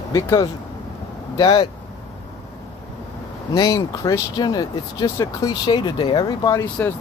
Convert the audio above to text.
Because that name Christian, it's just a cliche today. Everybody says